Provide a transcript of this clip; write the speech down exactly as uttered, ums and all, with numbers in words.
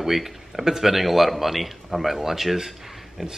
Week. I've been spending a lot of money on my lunches, and